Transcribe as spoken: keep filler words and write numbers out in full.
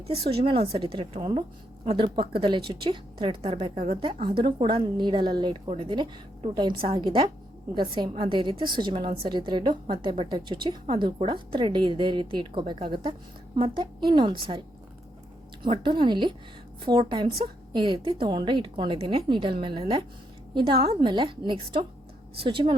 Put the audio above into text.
ಸೂಜಿ ಮೇಲೆ ಒಂದು ಸರಿ ಥ್ರೆಡ್ ತೊಗೊಂಡು ಅದ್ರ ಪಕ್ಕದಲ್ಲೇ ಚುಚ್ಚಿ ಥ್ರೆಡ್ ತರಬೇಕಾಗುತ್ತೆ. ಅದನ್ನು ಕೂಡ ನೀಡಲಲ್ಲೇ ಇಟ್ಕೊಂಡಿದ್ದೀನಿ. ಟೂ ಟೈಮ್ಸ್ ಆಗಿದೆ. ಈಗ ಸೇಮ್ ಅದೇ ರೀತಿ ಸೂಜಿ ಮೇಲೆ ಒಂದು ಸರಿ ಥ್ರೆಡ್ಡು ಮತ್ತು ಬಟ್ಟೆಗೆ ಚುಚ್ಚಿ ಅದು ಕೂಡ ಥ್ರೆಡ್ ಇದೇ ರೀತಿ ಇಟ್ಕೋಬೇಕಾಗುತ್ತೆ. ಮತ್ತು ಇನ್ನೊಂದು ಸಾರಿ ಒಟ್ಟು ನಾನಿಲ್ಲಿ ಫೋರ್ ಟೈಮ್ಸ್ ಈ ರೀತಿ ತೊಗೊಂಡು ಇಟ್ಕೊಂಡಿದ್ದೀನಿ ನೀಡಲ್ ಮೇಲೆ. ಇದಾದಮೇಲೆ ನೆಕ್ಸ್ಟು ಸೂಜಿ ಮೇಲೆ.